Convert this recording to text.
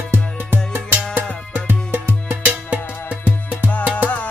এবার জায়গা পাবি না। বেশি।